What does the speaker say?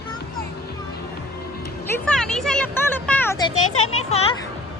ริมฝั่งนี้ใช่ raptor หรือเปล่าเจ๊เจ๊ใช่ไหมคะ?